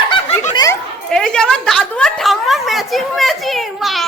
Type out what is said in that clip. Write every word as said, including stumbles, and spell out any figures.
এই যে আমার দাদু আর ঠাম্মা ম্যাচিং ম্যাচিং।